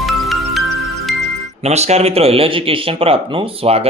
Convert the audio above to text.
નમસ્કાર મિત્રો, hello education પર આપનું સ્વાગત.